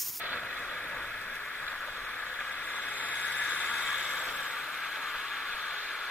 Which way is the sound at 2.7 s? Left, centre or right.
Left.